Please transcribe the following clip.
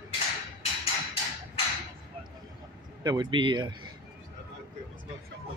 That would be.